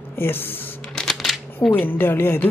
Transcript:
Yes. ഓ എന്റെ അളിയാ, ഇത്.